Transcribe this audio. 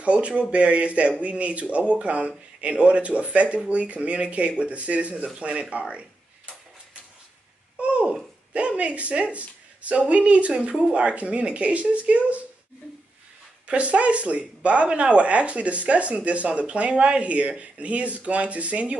Cultural barriers that we need to overcome in order to effectively communicate with the citizens of planet Arree. Oh, that makes sense. So we need to improve our communication skills? Precisely. Bob and I were actually discussing this on the plane ride here, and he is going to send you